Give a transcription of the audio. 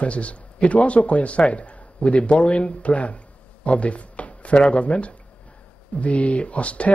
It will also coincide with the borrowing plan of the federal government, the austere.